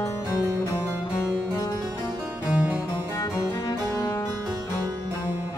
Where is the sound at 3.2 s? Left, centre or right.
Left.